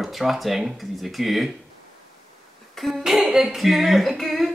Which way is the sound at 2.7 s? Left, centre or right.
Centre.